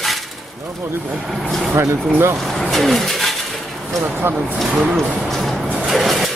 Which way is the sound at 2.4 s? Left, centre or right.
Centre.